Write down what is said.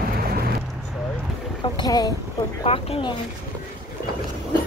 Okay, we're walking in.